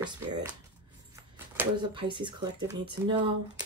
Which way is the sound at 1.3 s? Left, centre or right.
Centre.